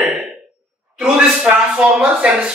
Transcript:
Through these transformers and